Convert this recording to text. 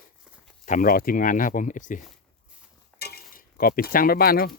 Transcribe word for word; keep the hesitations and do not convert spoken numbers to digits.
ทำรอทีมงานนะครับผม FC ก็เป็นช่างบ้านๆครับ